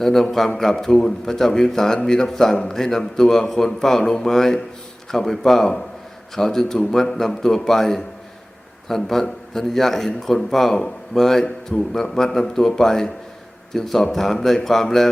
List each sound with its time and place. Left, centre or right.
0.0 s a man's voice: centre